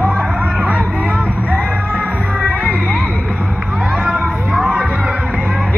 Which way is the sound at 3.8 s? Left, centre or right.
Centre.